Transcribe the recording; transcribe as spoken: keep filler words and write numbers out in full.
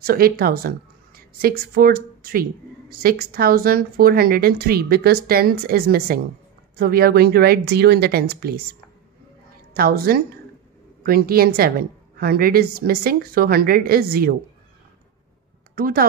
So eight thousand. six four three, six thousand four hundred and three, because tens is missing. So we are going to write zero in the tens place. thousand, twenty and seven. hundred is missing, so hundred is zero. two thousand.